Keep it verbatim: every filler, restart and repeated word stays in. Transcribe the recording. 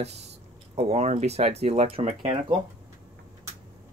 This alarm besides the electromechanical.